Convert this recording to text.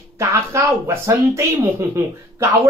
काका वसंते मुहुः, कावळ.